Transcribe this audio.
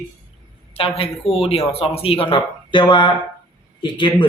จับให้คู่เดียว 24 ก่อนเนาะ ครับ แต่ว่าอีก 7 มื้อ